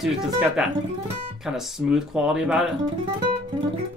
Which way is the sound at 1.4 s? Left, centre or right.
Centre.